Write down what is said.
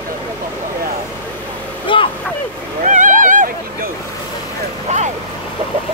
Yeah. Mikey, go. Hi.